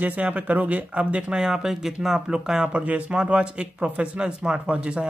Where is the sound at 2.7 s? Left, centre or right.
Right.